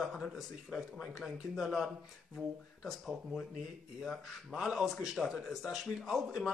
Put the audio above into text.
Handelt es sich vielleicht um einen kleinen Kinderladen, wo das Portemonnaie eher schmal ausgestattet ist? Das spielt auch immer